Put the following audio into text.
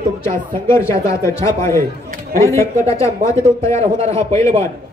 तुमच्या संघर्षाचा छाप आहे आणि संकटाच्या मातीतून तयार होणारा हा पैलवान.